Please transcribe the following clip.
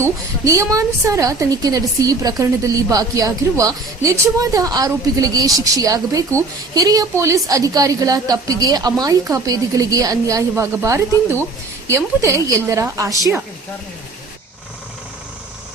ನಿಯಮಾನುಸಾರ ತನಿಖೆ ನಡೆಸಿ ಪ್ರಕರಣದಲ್ಲಿ ಭಾಗಿಯಾಗಿರುವ ನಿಜವಾದ ಆರೋಪಿಗಳಿಗೆ ಶಿಕ್ಷೆಯಾಗಬೇಕು. ಹಿರಿಯ ಪೊಲೀಸ್ ಅಧಿಕಾರಿಗಳ ತಪ್ಪಿಗೆ ಅಮಾಯಕ ಪೇದೆಗಳಿಗೆ ಅನ್ಯಾಯವಾಗಬಾರದೆಂದು ಎಂಬುದೇ ಎಲ್ಲರ ಆಶಯ. ವಿಚಾರಣೆ.